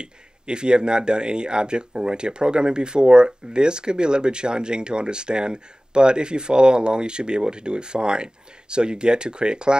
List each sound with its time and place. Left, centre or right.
0.0 s speech: right